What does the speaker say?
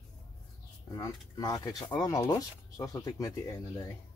En dan maak ik ze allemaal los, zoals dat ik met die ene deed.